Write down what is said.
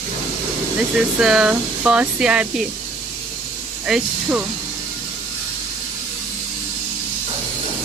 This is for CIP H2.